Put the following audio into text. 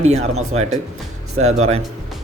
DRMSുമായിട്ട് എന്താ പറയുക.